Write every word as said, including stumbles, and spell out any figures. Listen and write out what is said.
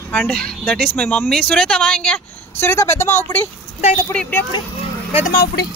And that is my mummy. Suretha வா இங்க. சுரேதா பெத்தமா புடி, இந்த இதை புடி, இப்படியே புடி, பெத்தமா புடி.